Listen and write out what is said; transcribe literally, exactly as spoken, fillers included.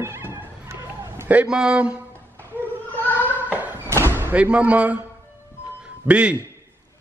Hey, Mom. Hey, Mama. B.